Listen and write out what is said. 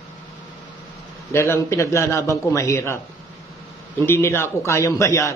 Dahil ang pinaglalaban ko mahirap. Hindi nila ako kayang bayaran.